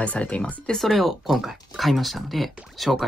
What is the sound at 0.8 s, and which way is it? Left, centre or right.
Speech, centre.